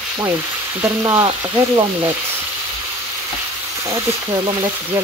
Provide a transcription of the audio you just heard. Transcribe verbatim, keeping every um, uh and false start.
المهم درنا غير لومليت، هذيك لومليت ديال.